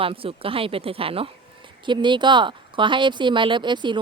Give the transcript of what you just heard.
ความสุขก็ให้ไปเถอะค่ะเนาะ คลิปนี้ก็ขอให้ FC My Love FC ลุง